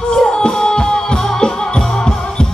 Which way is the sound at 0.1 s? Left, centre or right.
Left.